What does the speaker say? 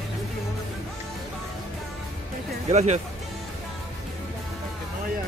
Gracias.